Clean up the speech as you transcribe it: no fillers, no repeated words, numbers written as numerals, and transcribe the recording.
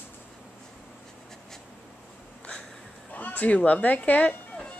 Do you love that cat?